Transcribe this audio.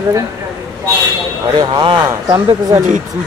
अरे हाँ, तांबे का गाड़ी।